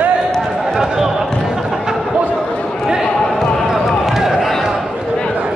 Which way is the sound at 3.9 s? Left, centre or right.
Centre.